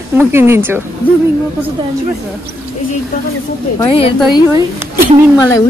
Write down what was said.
म किनिदिन्छु। है, हेर त यी है। मलाई।